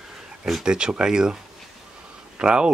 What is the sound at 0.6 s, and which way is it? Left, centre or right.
Speech, centre.